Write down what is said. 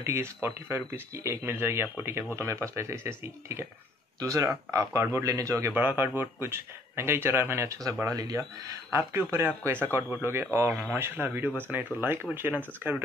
45 rupees की एक मिल जाएगी आपको, ठीक है। वो तो मेरे पास पहले से थी, ठीक है। दूसरा, आप कार्डबोर्ड लेने जाओगे, बड़ा कार्डबोर्ड कुछ महंगा ही चल रहा है, मैंने अच्छा सा बड़ा ले लिया। आपके ऊपर है आपको ऐसा कार्डबोर्ड लोगे। और माशाल्लाह वीडियो पसंद आए तो like, comment, share and subscribe.